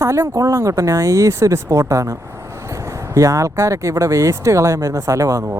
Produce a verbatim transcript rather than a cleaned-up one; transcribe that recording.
സ്ഥലം കൊള്ളാം കേട്ടോ, നൈസ് ഒരു സ്പോട്ടാണ്. ഈ ആൾക്കാരൊക്കെ ഇവിടെ വേസ്റ്റ് കളയാൻ വരുന്ന സ്ഥലമാണ്.